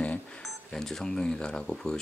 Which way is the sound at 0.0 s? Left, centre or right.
Left.